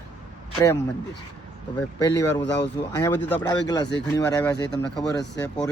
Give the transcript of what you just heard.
પ્રેમ મંદિર. તો ભાઈ, પહેલી વાર હું જાઉં છું અહીંયા. બધું તો આપણે આવી ગયેલા છે, ઘણી વાર આવ્યા છે, તમને ખબર જ છે.